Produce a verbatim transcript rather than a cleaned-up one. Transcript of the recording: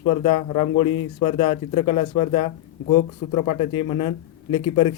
स्पर्धा, रांगोळी स्पर्धा, चित्रकला स्पर्धा, घोक, सूत्रपाठाचे मनन, लेखी परीक्षा.